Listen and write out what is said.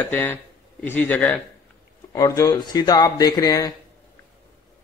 रहते हैं इसी जगह। और जो सीधा आप देख रहे हैं।